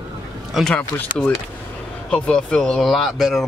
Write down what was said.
I'm trying to push through it. Hopefully I feel a lot better.